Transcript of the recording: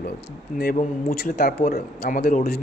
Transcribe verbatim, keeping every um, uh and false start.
এবং মুছলে তারপর আমাদের অরিজিনাল।